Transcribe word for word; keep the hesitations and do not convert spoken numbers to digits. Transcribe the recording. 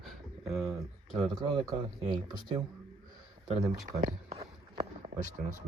Е, до кролика, я її пустив. Тепер будемо чекати. Бачите, у нас.